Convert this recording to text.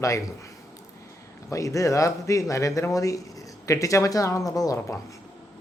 ഉണ്ടായിരുന്നു. അപ്പോൾ ഇത് യഥാർത്ഥത്തിൽ നരേന്ദ്രമോദി കെട്ടിച്ചമച്ചതാണെന്നുള്ളത് ഉറപ്പാണ്.